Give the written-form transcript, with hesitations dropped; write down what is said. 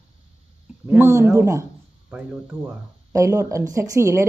หมื่นพุ้นน่ะ ไปรถทัวร์ ไปรถอันแท็กซี่เลย